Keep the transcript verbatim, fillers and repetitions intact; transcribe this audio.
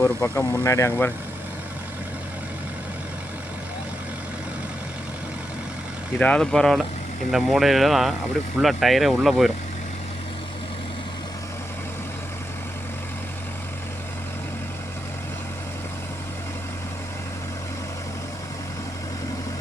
ஒரு பக்கம் முன்னாடி அங்கே பாருங்க. இதாவது பரவாயில்ல, இந்த மூலையிலலாம் அப்படியே ஃபுல்லாக டயரே உள்ளே போயிடும்.